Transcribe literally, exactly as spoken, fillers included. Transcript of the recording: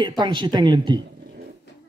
Tang si teng lenti.